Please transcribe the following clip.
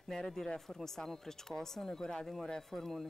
Ne radi reformu samo predškolstva, nego radimo reformu